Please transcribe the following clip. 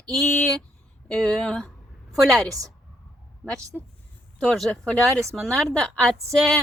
І фоляріс. Бачите? Теж фоляріс Монарда, а це.